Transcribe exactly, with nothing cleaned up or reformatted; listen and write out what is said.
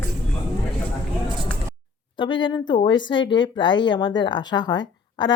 তবে জানেন তো, ওই সাইডে প্রায়ই আমাদের আসা হয়। আর।